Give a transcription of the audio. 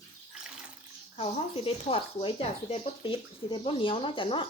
ข้าวเฮาสิได้ทอดสวยจ้ะ สิได้บ่ติด สิได้บ่เหนียวเนาะจ้ะเนาะ